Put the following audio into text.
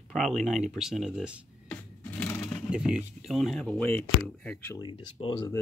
Probably 90% of this, if you don't have a way to actually dispose of